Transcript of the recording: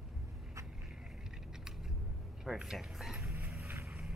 Perfect.